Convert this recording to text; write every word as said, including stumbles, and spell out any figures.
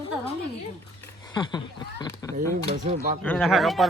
એવું બધું પાકું. આખા કપાળ.